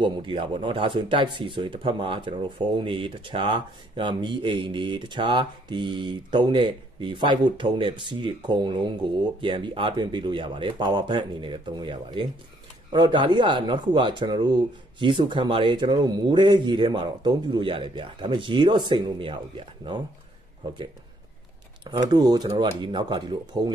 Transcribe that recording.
ပေါ်မူတည်တာပေါ့နော်။ဒါဆိုရင် type C ဆိုရင်တစ်ဖက်မှာကျွန်တော်တို့ဖုန်းတွေတခြားမီးအိမ်တွေတခြားဒီသုံးတဲ့ဒီ5 volt ထုံးတဲ့ပစ္စည်းတွေအကုန်လုံးကိုပြန်ပြီးအားသွင်းပေးလို့ရပါတယ်။ Power bank အနေနဲ့လည်းသုံးလို့ရပါတယ်။အဲ့တော့ဒါလေးကနောက်တစ်ခုကကျွန်တော်တို့ရေစိုခံပါတယ်။ကျွန်တော်တို့မိုးထဲရေထဲမှာတော့အသုံးပြုလို့ရတယ်ဗျာ။ဒါပေမဲ့ရေတော့စိမ်လို့မရဘူးဗျာနော်။ဟုတ်ကဲ့။အဲ့တော့သူ့ကိုကျွန်တော်တို့ကဒီနောက်ကဒီလိုအဖုံး